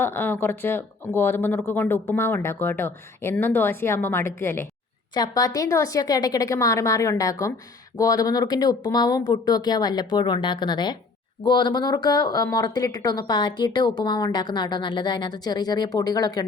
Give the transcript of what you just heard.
കുറച്ച് ഗോതമ്പ് നുറുക്ക് കൊണ്ട് ഉപ്പുമാവ് ഉണ്ടാക്കും കേട്ടോ. എന്നും ദോശയാകുമ്പോൾ മടുക്കുകയല്ലേ. ചപ്പാത്തിയും ദോശയൊക്കെ ഇടയ്ക്കിടയ്ക്ക് മാറി മാറി ഉണ്ടാക്കും. ഗോതമ്പ് നുറുക്കിന്റെ ഉപ്പുമാവും പുട്ടുമൊക്കെയാണ് വല്ലപ്പോഴും ഉണ്ടാക്കുന്നത്. ഗോതമ്പ് നുറുക്ക് മുറത്തിലിട്ടിട്ടൊന്ന് പാറ്റിയിട്ട് ഉപ്പുമാവ് ഉണ്ടാക്കുന്ന കേട്ടോ നല്ലത്. അതിനകത്ത് ചെറിയ ചെറിയ പൊടികളൊക്കെ.